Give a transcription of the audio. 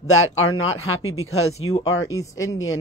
that are not happy because you are East Indian.